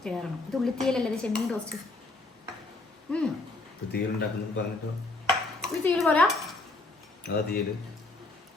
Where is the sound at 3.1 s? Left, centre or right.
Centre.